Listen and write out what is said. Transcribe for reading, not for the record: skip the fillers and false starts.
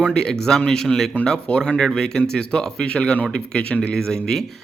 ఎటువంటి ఎగ్జామినేషన్ లేకుండా 400 వేకెన్సీస్తో అఫీషియల్గా నోటిఫికేషన్ రిలీజ్ అయింది.